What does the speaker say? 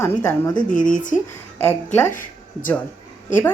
আমি তার মধ্যে দিয়ে দিয়েছি 1 গ্লাস জল। এবার